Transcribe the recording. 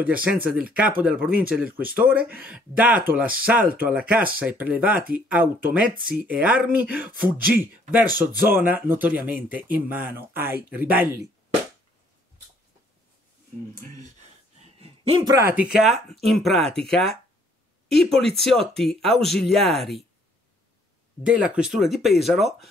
Di assenza del capo della provincia e del questore, dato l'assalto alla cassa e prelevati automezzi e armi, fuggì verso zona notoriamente in mano ai ribelli. In pratica, i poliziotti ausiliari della questura di Pesaro